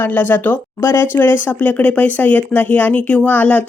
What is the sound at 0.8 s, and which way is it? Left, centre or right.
Speech, left.